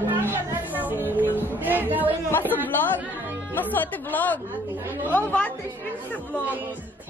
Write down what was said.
Masu Vlog. Maswerte Vlog. Oh, warte, ich bin der Vlog.